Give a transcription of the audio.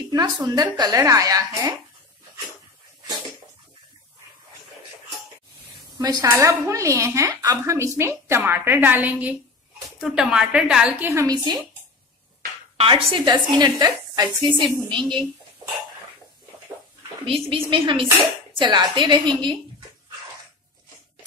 कितना सुंदर कलर आया है। मसाला भून लिए हैं। अब हम इसमें टमाटर डालेंगे। तो टमाटर डाल के हम इसे 8 से 10 मिनट तक अच्छे से भूनेंगे। बीच बीच में हम इसे चलाते रहेंगे।